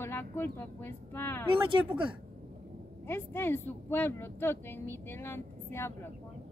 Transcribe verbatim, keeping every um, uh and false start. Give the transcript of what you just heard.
La culpa, pues, pa. Ima chay puka. Está en su pueblo, todo en mi delante se habla con.